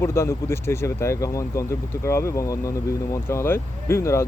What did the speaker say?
প্রধান উপদেষ্টা হিসেবে তারেক রহমানকে অন্তর্ভুক্ত করা হবে এবং অন্যান্য বিভিন্ন মন্ত্রণালয় বিভিন্ন।